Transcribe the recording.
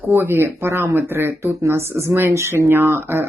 Додаткові параметри тут у нас зменшення.